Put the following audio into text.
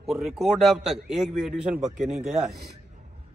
और रिकॉर्ड अब तक एक भी एडमिशन बक्के नहीं गया है।